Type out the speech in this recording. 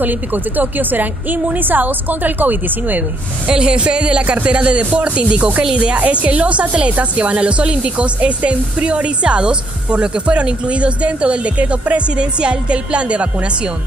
Olímpicos de Tokio serán inmunizados contra el COVID-19. El jefe de la cartera de deporte indicó que la idea es que los atletas que van a los Olímpicos estén priorizados, por lo que fueron incluidos dentro del decreto presidencial del plan de vacunación.